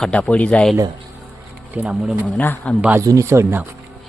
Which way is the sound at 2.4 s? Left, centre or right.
Left.